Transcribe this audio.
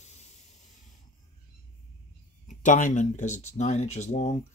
Diamond because it's 9 inches long.